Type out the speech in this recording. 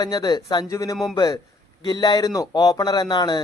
പറഞ്ഞത് സഞ്ജുവിന് മുമ്പ് ഗില്ലായിരുന്നു ഓപ്പണർ എന്നാണ്.